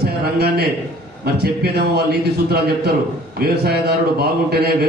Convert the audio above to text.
రంగాన్నే మరి చెప్పేదేమో వాళ్ళు నీతి సూత్రాలు చెప్తారు. వ్యవసాయదారుడు బాగుంటేనే.